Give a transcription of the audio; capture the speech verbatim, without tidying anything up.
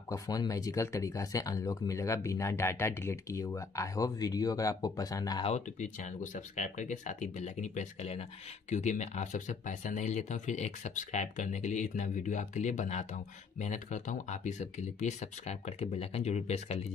आपका phone magical तरीका से अनलॉक मिलेगा बिना डाटा डिलीट किए हुआ। I hope video अगर आपको पसंद आया हो तो प्लीज़ चैनल को सब्सक्राइब करके साथ ही bell icon press कर लेना, क्योंकि मैं आप सबसे पैसा नहीं लेता हूँ, फिर एक सब्सक्राइब करने के लिए इतना वीडियो आपके लिए बनाता हूँ, मेहनत करता हूँ आप ही सबके लिए। प्लीज़ सब्सक्राइब करके बेल आइकन जरूर प्रेस कर लीजिए।